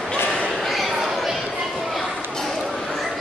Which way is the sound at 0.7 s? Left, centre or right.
Centre.